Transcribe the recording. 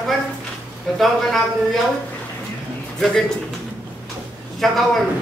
Kan, doadoahk kan ah kin wiawi, re kin sakau en.